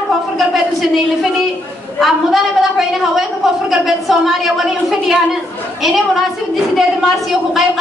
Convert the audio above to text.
Koonfur Galbeed usanayla fadhi. Mudane madaxweyne, haweenka Koonfur Galbeed Soomaaliya wali in fadhiyaan inay munaasabadii 8 Maarsiyo ku qayb.